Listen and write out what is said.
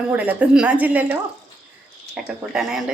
കൂടില്ല, തിന്നാച്ചില്ലല്ലോ ചക്കക്കൂട്ടാനായോണ്ട്.